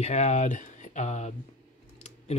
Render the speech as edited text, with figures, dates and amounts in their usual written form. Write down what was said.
Had an